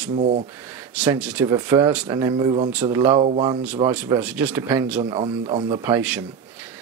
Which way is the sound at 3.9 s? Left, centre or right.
Centre.